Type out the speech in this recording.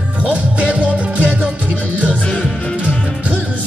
곱게 곱게도 길러서. 큰.